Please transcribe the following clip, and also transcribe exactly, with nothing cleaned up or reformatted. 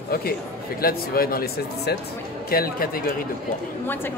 Ok, fait que là tu vas être dans les seize dix-sept. Quelle catégorie de poids? Moins de.